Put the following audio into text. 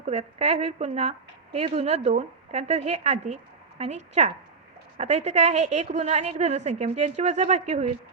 करूयात. काय होईल पुन्हा? हे ऋण 2, त्यानंतर हे अधिक आणि 4. आता इथं काय आहे? एक ऋण आणि एक धनसंख्या, म्हणजे यांची वजाबाकी होईल.